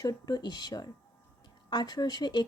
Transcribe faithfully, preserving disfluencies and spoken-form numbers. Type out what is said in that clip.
ছোট্ট ঈশ্বর। আঠেরোশো।